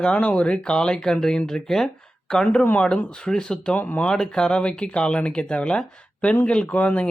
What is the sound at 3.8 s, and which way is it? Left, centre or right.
Speech, left.